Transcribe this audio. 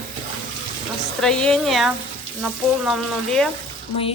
Настроение на полном нуле. Мы.